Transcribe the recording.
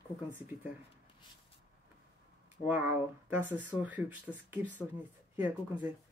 Gucken Sie bitte. Wow, das ist so hübsch, das gibt's doch nicht. Hier, gucken Sie.